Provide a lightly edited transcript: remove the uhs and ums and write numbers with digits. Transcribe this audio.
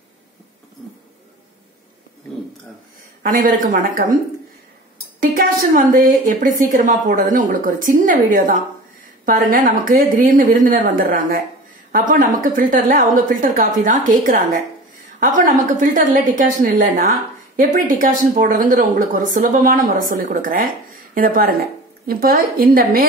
அனைவருக்கும் வணக்கம். டிகாஷன் வந்து எப்படி சீக்கிரமா போடுறதுன்னு உங்களுக்கு ஒரு சின்ன வீடியோ தான் பாருங்க. நமக்கு திடீர்னு விருந்தினர் வந்துடுறாங்க. அப்போ நமக்கு ஃபில்டர்ல அவங்க ஃபில்டர் காஃபி தான் கேக்குறாங்க. அப்போ நமக்கு ஃபில்டர்ல டிகாஷன் இல்லைன்னா எப்படி டிகாஷன் போடுறதுங்கிற உங்களுக்கு ஒரு சுலபமான முறை சொல்லி கொடுக்குறேன். இதை பாருங்க. இப்போ இந்த